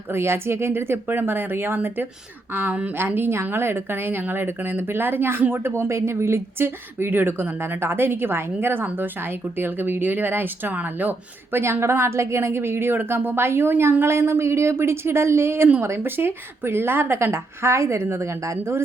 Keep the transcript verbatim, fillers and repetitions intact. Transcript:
റിയാച്ചിയൊക്കെ എന്റെ അടുത്ത് എപ്പോഴും പറയും, റിയ വന്നിട്ട് ആൻറ്റി ഞങ്ങളെ എടുക്കണേ ഞങ്ങളെ എടുക്കണേ എന്ന്. പിള്ളേർ ഞാൻ അങ്ങോട്ട് പോകുമ്പോൾ എന്നെ വിളിച്ച് വീഡിയോ എടുക്കുന്നുണ്ടായിരുന്നു കേട്ടോ. അതെനിക്ക് ഭയങ്കര സന്തോഷമായി. കുട്ടികൾക്ക് വീഡിയോയിൽ വരാൻ ഇഷ്ടമാണല്ലോ. ഇപ്പോൾ ഞങ്ങളുടെ നാട്ടിലൊക്കെ ആണെങ്കിൽ വീഡിയോ എടുക്കാൻ പോകുമ്പോൾ അയ്യോ ഞങ്ങളെയൊന്നും വീഡിയോ പിടിച്ചിടല്ലേ എന്ന് പറയും. പക്ഷേ പിള്ളേരുടെ കണ്ട ഹായ് തരുന്നത് കണ്ട എന്തോ ഒരു.